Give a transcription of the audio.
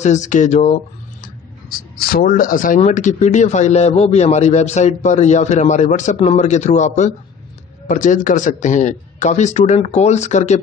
के जो solved assignment की PDF file है वो भी हमारी वेबसाइट पर या फिर हमारे व्हाट्सएप नंबर के थ्रू आप परचेज कर सकते हैं। काफ़ी स्टूडेंट कॉल्स करके।